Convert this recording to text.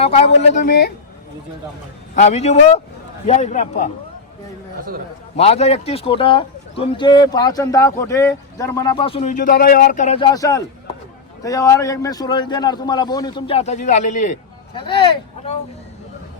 नाव काय बोलले तुम्ही? हा विजू भाऊ, या इकडे आप्पा. माझं 31 खोटं, तुमचे 5 आणि 10 खोटे. जर मनापासून विजू दादा व्यवहार करायचा असेल तर व्यवहार एक मी सुरळीत देणार तुम्हाला. बोनी तुमच्या हाताची झालेली आहे.